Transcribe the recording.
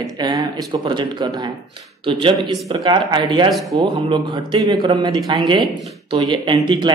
इसको प्रेजेंट कर रहे हैं। तो जब इस प्रकार आइडियाज को हम लोग घटते हुए क्रम में दिखाएंगे तो ये एंटी।